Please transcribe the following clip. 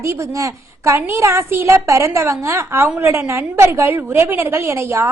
பதிவுங்க. கன்னி ராசியில பிறந்தவங்க அவங்களோட நண்பர்கள், உறவினர்கள் என